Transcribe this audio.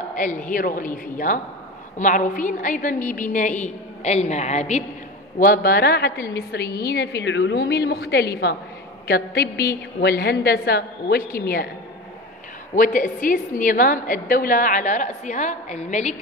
الهيروغليفية، ومعروفين أيضا ببناء المعابد وبراعة المصريين في العلوم المختلفة كالطب والهندسة والكيمياء، وتأسيس نظام الدولة على رأسها الملك.